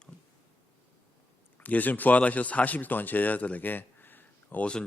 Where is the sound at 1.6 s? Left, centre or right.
Left.